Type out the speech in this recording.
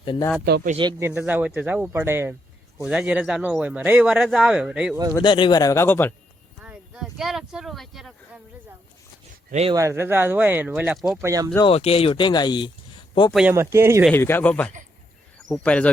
તો ના તો પછી એક દિન રજા હોય તો જવું પડે. જાજી રજા ન હોય એમાં રવિવાર રજા આવે, વધારે રવિવાર આવે કા ગોપાલ? હા, ક્યારેક શરૂ હોય, ક્યારેક એમ રજા હોય. રવિવાર રજા હોય ને ઓલા પોપૈયામાં જોવો કેરીઓ ટેંગાઈ, પોપૈયામાં કેરીઓ આવી કા ગોપાલ? ઉપર જો.